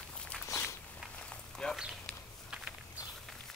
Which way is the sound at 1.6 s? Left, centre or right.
Centre.